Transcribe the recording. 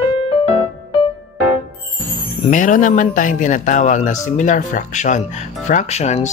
Meron naman tayong tinatawag na similar fraction. Fractions